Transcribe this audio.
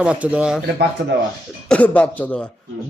বাচ্চা দেওয়া? এটা বাচ্চা দেওয়া। বাচ্চা দেওয়া।